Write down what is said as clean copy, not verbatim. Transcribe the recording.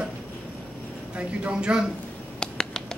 Thank you, Dong Jun.